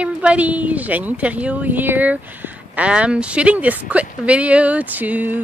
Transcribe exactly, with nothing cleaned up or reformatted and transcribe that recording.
Everybody, Jeannie Theriault here. I'm shooting this quick video to